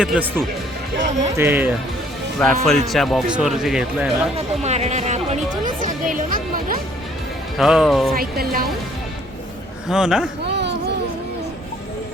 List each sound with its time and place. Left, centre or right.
0.0 s speech: centre
4.4 s music: right
7.6 s speech: centre
8.1 s speech: right
9.9 s speech: centre
10.4 s a sound: right